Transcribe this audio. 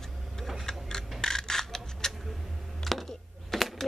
Ok.